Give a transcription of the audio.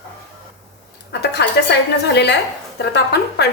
आता खालच्या साईडनं झालेलं आहे, तर आता आपण.